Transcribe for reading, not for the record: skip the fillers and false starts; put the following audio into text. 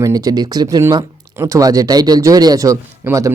નીચે ડિસ્ક્રિપ્શનમાં અથવા જે ટાઇટલ જોઈ રહ્યા છો એમાં તમને.